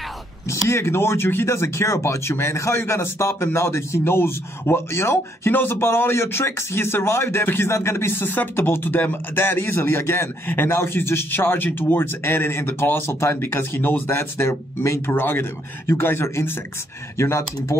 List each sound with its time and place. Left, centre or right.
0.5 s speech: left